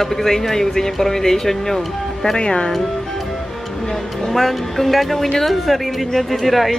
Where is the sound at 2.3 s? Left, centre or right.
Left.